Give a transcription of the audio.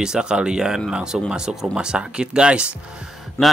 Bisa kalian langsung masuk rumah sakit guys. Nah,